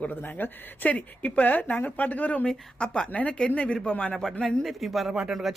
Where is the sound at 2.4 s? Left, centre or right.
Centre.